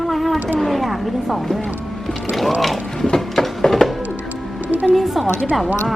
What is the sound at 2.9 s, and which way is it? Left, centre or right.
Mechanisms, centre.